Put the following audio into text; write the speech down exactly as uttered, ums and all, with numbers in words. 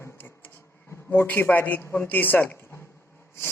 म्हणते ती. मोठी बारीक कोणतीही चालती.